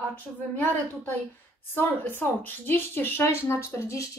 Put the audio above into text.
A czy wymiary tutaj są 36 na 40.